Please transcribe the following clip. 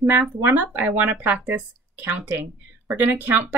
Math warm-up, I want to practice counting. We're going to count by